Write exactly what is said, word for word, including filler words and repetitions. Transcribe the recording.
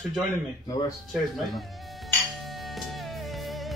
For joining me. No worries. Cheers, mate.